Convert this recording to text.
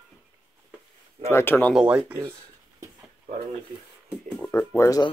Can I turn on the light? Yes. I don't know if you... Where is that?